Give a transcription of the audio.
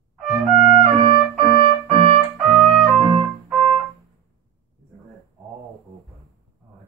Isn't that all open? Oh,